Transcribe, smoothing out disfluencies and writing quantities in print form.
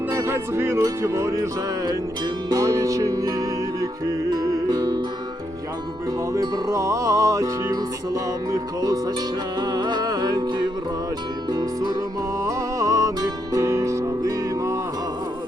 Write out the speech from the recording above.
Нехай згинуть воріженьки на вічні віки, як вбивали братів славних козаченьків, вражі бусурмани вішали на.